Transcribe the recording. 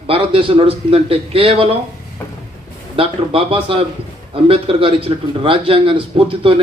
భారతదేశం నడుస్తుందంటే కేవలం డాక్టర్ బాబాసాహెబ్ అంబేద్కర్ గారు ఇచ్చినటువంటి రాజ్యాంగాన్ని స్ఫూర్తితోనే.